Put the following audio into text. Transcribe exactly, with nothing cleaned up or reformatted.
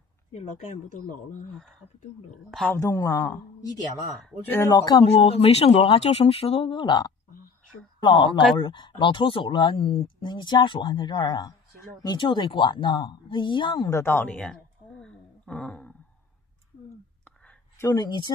这老干部都老了，爬不动了。爬不动了。一点了，我觉得老干部没剩多少，就剩十多个了。啊，是。老老老头走了，你那你家属还在这儿啊，你就得管呐，那一样的道理。嗯。嗯。就是你。